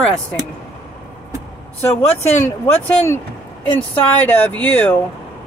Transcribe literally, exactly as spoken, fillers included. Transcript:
Interesting. So what's in what's in inside of you?